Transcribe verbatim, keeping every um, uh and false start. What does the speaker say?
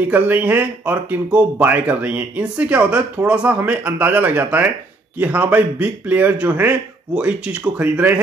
निकल रही हैं और किनको बाय कर रही हैं। इनसे क्या होता है, थोड़ा सा हमें अंदाजा लग जाता है कि हाँ भाई बिग प्लेयर जो हैं वो इस चीज को खरीद रहे हैं।